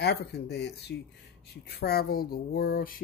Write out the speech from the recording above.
African dance. She traveled the world.